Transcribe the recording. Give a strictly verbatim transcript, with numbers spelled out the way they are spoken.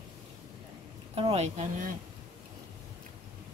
อร่อยทานง่าย